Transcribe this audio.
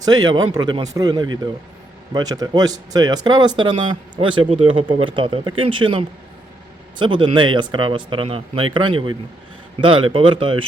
Це я вам продемонструю на відео. Бачите, ось це яскрава сторона, ось я буду його повертати таким чином. Це буде не яскрава сторона, на екрані видно. Далі повертаю.